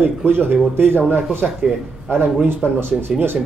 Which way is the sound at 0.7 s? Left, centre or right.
Right.